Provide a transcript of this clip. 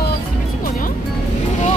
진짜 미친 거 아니야? 이거 봐.